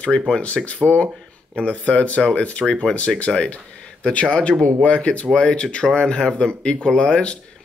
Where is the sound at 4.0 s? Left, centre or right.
Left.